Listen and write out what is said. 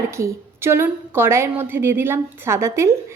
আর কি, চলুন কড়াইয়ের মধ্যে দিয়ে দিলাম সাদা তেল।